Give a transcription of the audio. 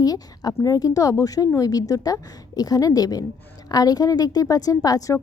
আপনারা কিন্তু অবশ্যই নৈবেদ্যটা এখানে দেবেন। আর এখানে দেখতেই পাচ্ছেন 5 রকম।